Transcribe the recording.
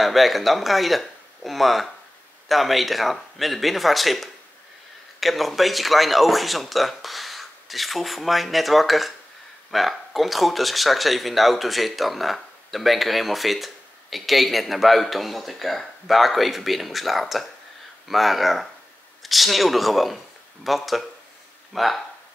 Werkendam rijden. Om daarmee te gaan met het binnenvaartschip. Ik heb nog een beetje kleine oogjes, want het is vroeg voor mij, net wakker. Maar ja, komt goed. Als ik straks even in de auto zit, dan ben ik weer helemaal fit. Ik keek net naar buiten omdat ik Baco even binnen moest laten. Maar het sneeuwde gewoon. Wat de... Maar